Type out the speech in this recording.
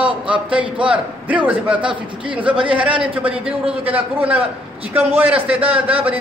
هفته، اتوار، 3 ورځې به تاسو چټي. نو زه په دې حیران یم چې په دې 3 ورځو کې دا کرونا چې کوم وایرس دی، دا په دې.